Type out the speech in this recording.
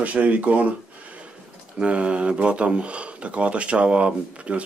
Strašný výkon, nebyla tam taková ta šťáva, měli.